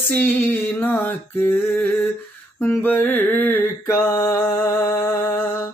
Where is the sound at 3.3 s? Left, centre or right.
Left.